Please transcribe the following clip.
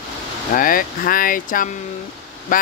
Đấy, 200.